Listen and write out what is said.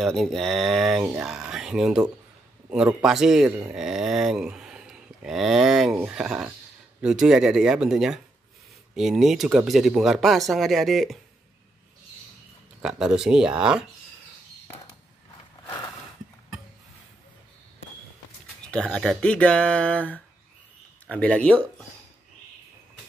Ini, ya, ini untuk ngeruk pasir. Eng. Eng. Lucu ya adik-adik ya bentuknya. Ini juga bisa dibongkar pasang adik-adik. Kak taruh sini ya. Sudah ada 3. Ambil lagi yuk.